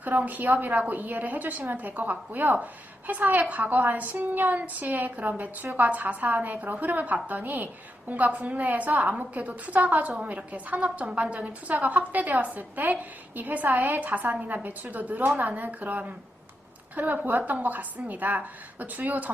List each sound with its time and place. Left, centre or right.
0.0 s a woman's voice: right